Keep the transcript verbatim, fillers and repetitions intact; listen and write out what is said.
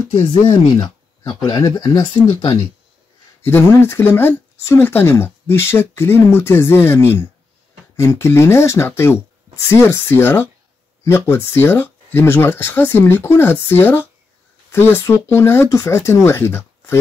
متزامنة، نقول عنها بأنها simultanée. إذا هنا نتكلم عن simultanément، بشكل متزامن. ما يمكن ليناش نعطيو تسير السيارة، مقود السيارة، لمجموعة أشخاص يملكون هذه السيارة فيسوقونها دفعة واحدة.